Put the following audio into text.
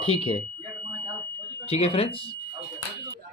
ठीक है, ठीक है फ्रेंड्स।